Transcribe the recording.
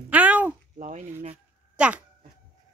เอา 100 นะ จ้ะ